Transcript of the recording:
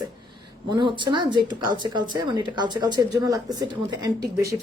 মনে হচ্ছে না যে একটু কালচে কালচে, মানে এটা কালচে কালচে এর জন্য লাগতেছে, এটার মধ্যে অ্যান্টিক বেশি।